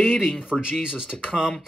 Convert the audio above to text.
Waiting for Jesus to come.